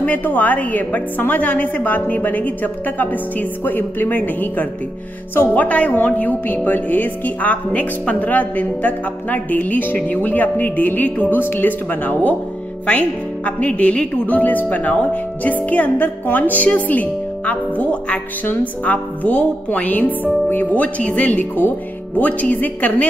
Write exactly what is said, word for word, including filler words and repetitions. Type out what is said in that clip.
में तो आ रही है, बट समझ आने से बात नहीं बनेगी जब तक आप इस चीज को इम्प्लीमेंट नहीं करते। So what I want you people is कि आप नेक्स्ट पंद्रह दिन तक अपना डेली शेड्यूल या अपनी daily to do list बनाओ। फाइन, अपनी daily to do list बनाओ जिसके अंदर कॉन्शियसली आप वो एक्शंस, आप वो पॉइंट्स, वो चीजें लिखो, वो चीजें करने।